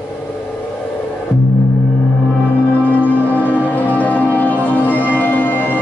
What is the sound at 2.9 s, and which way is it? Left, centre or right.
Music, left.